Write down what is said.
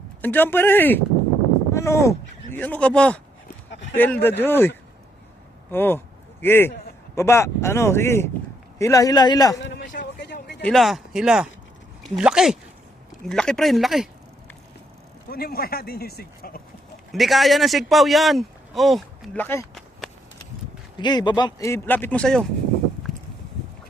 Andiyan pa rin. Ano? Ano ka ba? Feel the joy. Oh, sige. Baba, ano, sige. Hila, hila, hila. Hila, hila. Laki. Laki pre, laki. Kunin mo kaya din yung sigpaw. Hindi kaya ng sigpaw yan. Oh, laki. Sige, baba, ilapit mo sa'yo.